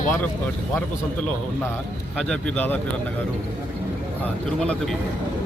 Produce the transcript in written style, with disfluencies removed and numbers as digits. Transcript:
వారపు సంతలో ఉన్న ఖాజాపీర్ దాదాపీర్ అన్న గారు తిరుమల.